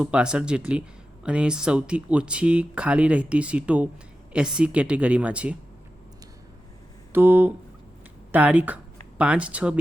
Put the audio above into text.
65 જેટલી અને સૌથી ઓછી ખાલી રહેતી સીટો એસસી કેટેગરીમાં છે. તો તારીખ 5/6.